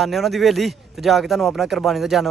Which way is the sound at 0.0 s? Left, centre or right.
Centre.